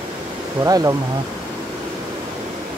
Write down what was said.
Kurai lom ha.